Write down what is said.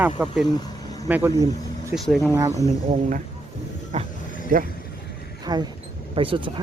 าพก็เป็นแม่กวนอิมสวยๆงามๆหนึ่งองค์นะ อ่ะเดี๋ยว ไทยไปสุดสะพาน